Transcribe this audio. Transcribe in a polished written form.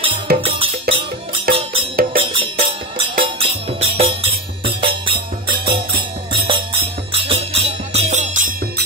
(no speech)